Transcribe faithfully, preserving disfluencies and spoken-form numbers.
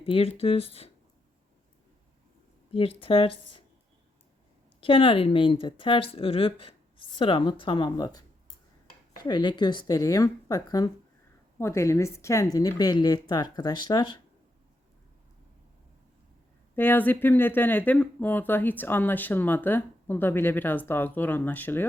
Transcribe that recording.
Bir düz, bir ters, kenar ilmeğini de ters örüp sıramı tamamladım. Şöyle göstereyim. Bakın modelimiz kendini belli etti arkadaşlar. Beyaz ipimle denedim. Orada hiç anlaşılmadı. Bunda bile biraz daha zor anlaşılıyor.